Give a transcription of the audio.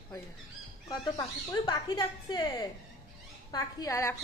কত পাখি, ওই পাখি যাচ্ছে পাখি। আর এখন।